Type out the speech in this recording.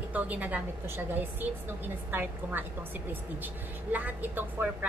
Ito, ginagamit ko siya guys since nung in-start ko nga itong si Prestige. Lahat itong 4